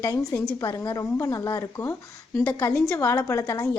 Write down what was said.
Time செஞ்சு பாருங்கள், ரொம்ப நல்லாயிருக்கும். இந்த கழிஞ்ச வாழைப்பழத்தெல்லாம்.